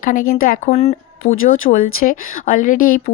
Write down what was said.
এখানে কিন্তু এখন পুজো চলছে অলরেডি। এই।